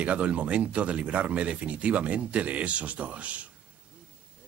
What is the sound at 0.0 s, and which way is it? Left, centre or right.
Speech, right.